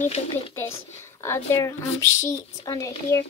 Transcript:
Need to put this other sheets under here.